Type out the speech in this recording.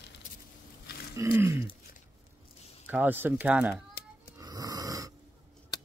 Cause some kind of.